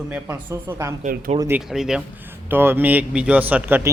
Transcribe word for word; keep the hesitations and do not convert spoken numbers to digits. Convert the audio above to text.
મેં પણ શું શું કામ કર્યું થોડું દેખાડી દઉં. તો મેં એક બીજો શર્ટ કટિંગ.